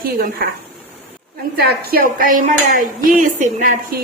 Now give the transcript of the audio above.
ทีก่อนค่ะ หลังจากเคี่ยวไก่มาได้ 20 นาที